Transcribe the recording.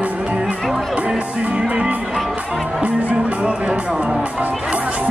When you see me, is it love in your eyes?